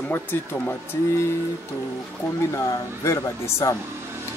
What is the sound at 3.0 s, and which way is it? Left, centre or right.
Speech, left.